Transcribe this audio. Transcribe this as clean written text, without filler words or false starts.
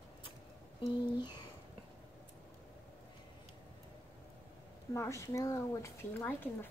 a marshmallow would feel like in the